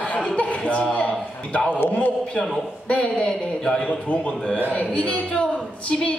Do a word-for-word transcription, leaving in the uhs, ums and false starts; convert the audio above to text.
이때까지는. 야, 나 원목 피아노? 네네네. 야, 이건 좋은 건데. 네, 이게 좀 집이.